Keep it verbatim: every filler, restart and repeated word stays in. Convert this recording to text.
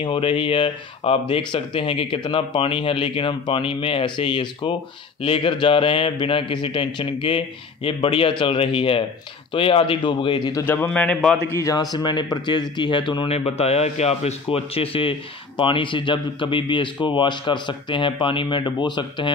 हो रही है। आप देख सकते हैं कि कितना पानी है, लेकिन हम पानी में ऐसे ही इसको लेकर जा रहे हैं बिना किसी टेंशन के। ये बढ़िया चल रही है। तो ये आधी डूब गई थी। तो जब मैंने बात की जहाँ से मैंने परचेज़ की है, तो उन्होंने बताया कि आप इसको अच्छे से पानी से जब कभी भी इसको वॉश कर सकते हैं, पानी में डुबो सकते हैं।